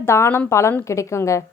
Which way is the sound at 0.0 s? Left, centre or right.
Left.